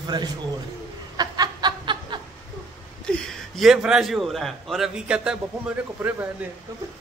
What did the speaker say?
Fresh हो रहा है, ये फ्रेश हो रहा है। और अभी कहता है पप्पा मैंने कपड़े पहने।